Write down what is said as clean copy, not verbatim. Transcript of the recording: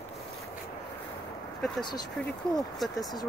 But this is pretty cool. But this is